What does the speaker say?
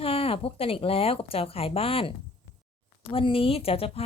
ค่ะพบกันอีกแล้วกับแจ๋วขายบ้าน วันนี้แจ๋วจะพา